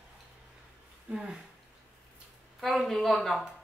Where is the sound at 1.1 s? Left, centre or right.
Centre.